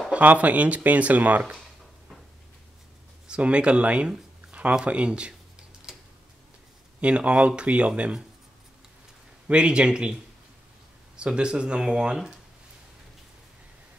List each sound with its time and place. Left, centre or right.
0.1 s speech: right
3.3 s speech: centre
7.0 s speech: centre
9.5 s speech: centre
11.1 s speech: centre